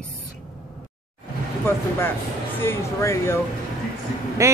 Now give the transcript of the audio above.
Fussing about Sirius Radio.